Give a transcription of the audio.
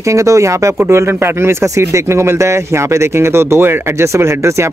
देखेंगे तो यहाँ पे आपको dual tone pattern में इसका सीट देखने को मिलता है। यहाँ पे देखेंगे तो दो एडजस्टेबल हेडरेस्ट यहाँ।